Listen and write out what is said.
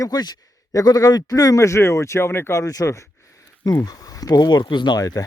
Їм хоч, як ото кажуть, плюй межи очі, а вони кажуть, що, ну, поговорку знаєте.